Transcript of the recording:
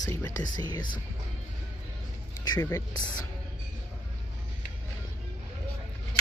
See what this is. Trivets.